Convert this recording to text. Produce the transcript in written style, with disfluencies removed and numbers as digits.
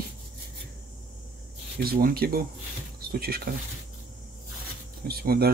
И звонкий был, стучишь когда. То есть вот даже.